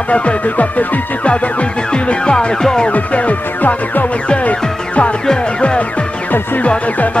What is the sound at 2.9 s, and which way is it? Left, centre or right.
Music, left.